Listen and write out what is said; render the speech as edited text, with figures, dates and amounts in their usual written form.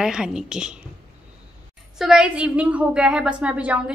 है हनी की। So guys evening हो गया है, बस मैं अभी जाऊंगी।